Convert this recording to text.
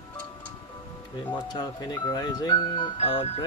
Immortal Phoenix Rising, Outbreak.